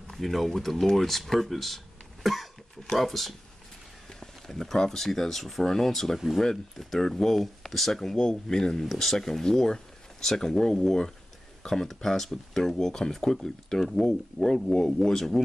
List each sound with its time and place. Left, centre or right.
0.1 s speech: centre